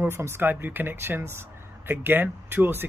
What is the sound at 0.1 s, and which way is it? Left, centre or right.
Speech, right.